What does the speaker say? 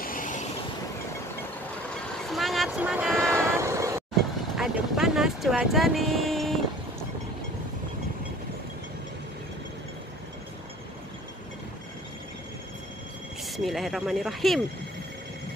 Semangat, semangat. Adem panas cuaca nih. Bismillahirrahmanirrahim.